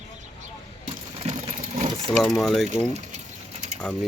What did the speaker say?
আসসালামু আলাইকুম। আমি।